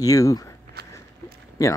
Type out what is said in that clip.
You know,